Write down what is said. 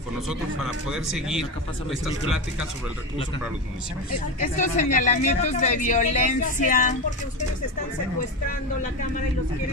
Con nosotros para poder seguir estas pláticas sobre el recurso para los municipios. Estos señalamientos de violencia. Porque ustedes están secuestrando la Cámara y los quieren.